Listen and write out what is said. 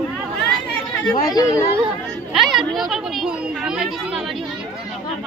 এই আর ভিডিও করবো নি। আমরা ডিসকভারি।